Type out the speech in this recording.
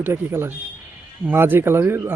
একই কালারের, মাঝে কালারের।